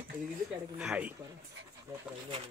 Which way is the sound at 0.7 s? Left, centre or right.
Centre.